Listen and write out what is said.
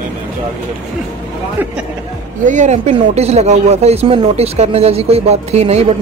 ये यार हम पे नोटिस लगा हुआ था, इसमें नोटिस करने जैसी कोई बात थी नहीं, बट।